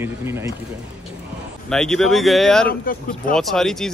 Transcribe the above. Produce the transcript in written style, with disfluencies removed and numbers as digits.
जितनी नाइकी पे। नाइकी पे भी गए यार, बहुत सारी चीज़ें।